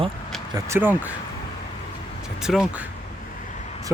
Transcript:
자, 트렁크. 자, 트렁크.